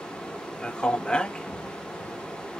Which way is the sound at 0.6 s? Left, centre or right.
Left.